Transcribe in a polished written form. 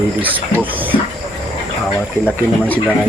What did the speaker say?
Dispose. Malaki-laki naman sila ngayon.